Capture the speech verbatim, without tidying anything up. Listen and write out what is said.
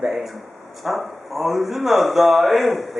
Daing. Ah, ayos yun ah, daing.